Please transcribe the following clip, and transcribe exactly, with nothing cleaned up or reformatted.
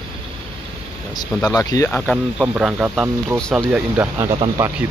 Ya, sebentar lagi akan pemberangkatan Rosalia Indah angkatan pagi.